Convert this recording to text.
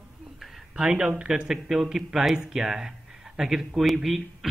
Find out कर सकते हो कि प्राइस क्या है। अगर कोई भी